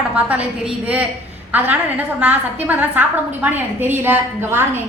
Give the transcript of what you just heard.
பார்த்தாலே தெரியுது. அதனால நான் என்ன சொன்னா, சத்தியமாக அதெல்லாம் சாப்பிட முடியுமான்னு எனக்கு தெரியல. இங்கே வாருங்க.